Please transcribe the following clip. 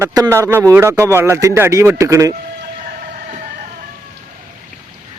അടുത്തുണ്ടായിരുന്ന വീടൊക്കെ വെള്ളത്തിന്റെ അടി വെട്ടിക്കണ്.